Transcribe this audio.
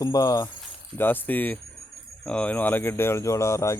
ತುಂಬ ಜಾಸ್ತಿ ಏನು ಆಲೂಗೆಡ್ಡೆ, ಜೋಳ, ರಾಗಿ.